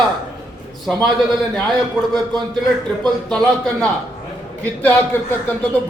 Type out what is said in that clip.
ಸಮಾಜದಲ್ಲಿ ನ್ಯಾಯ ಕೊಡಬೇಕು ಅಂತೇಳಿ ಟ್ರಿಪಲ್ ತಲಾಖನ್ನು ಕಿತ್ತೆ ಹಾಕಿರ್ತಕ್ಕಂಥದ್ದು.